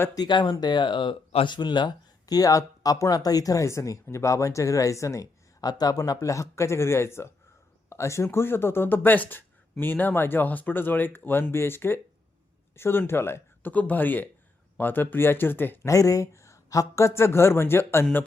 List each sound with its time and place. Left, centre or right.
0.1 s speech: left
15.9 s speech: left